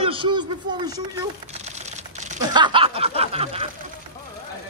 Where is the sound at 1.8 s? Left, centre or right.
Right.